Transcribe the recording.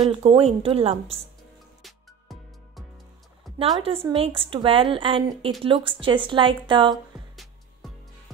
Will go into lumps. Now it is mixed well and it looks just like the